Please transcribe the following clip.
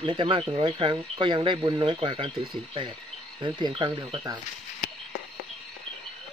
แม้จะมากถึง100 ครั้งก็ยังได้บุญน้อยกว่าการถือศีลแปดแม้เพียงครั้งเดียวก็ตาม